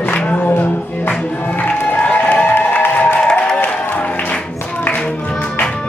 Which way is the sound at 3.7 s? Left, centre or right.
Left.